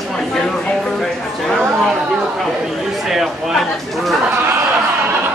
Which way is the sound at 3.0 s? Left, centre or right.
Centre.